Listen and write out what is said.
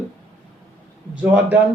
Jordan.